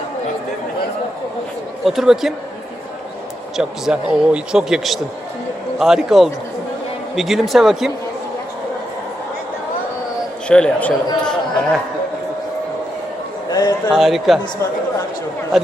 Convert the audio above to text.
Otur bakayım. Çok güzel. Oo, çok yakıştın. Harika oldun. Bir gülümse bakayım. Şöyle yap, şöyle otur. Heh. Harika.